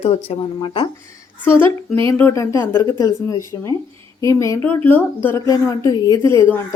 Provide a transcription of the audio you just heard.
వచ్చామన్నమాట. So that main road అంటే అందరికీ తెలిసిన విషయమే. ఈ మెయిన్ రోడ్లో దొరకలేని అంటూ ఏది లేదు అంటారు.